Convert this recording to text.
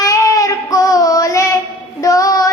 মায়ের কোলে।